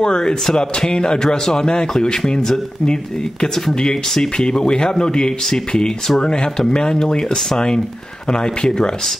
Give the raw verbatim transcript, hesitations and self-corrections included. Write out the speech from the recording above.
It said obtain address automatically, which means it, need, it gets it from D H C P, but we have no D H C P, so we're gonna have to manually assign an I P address.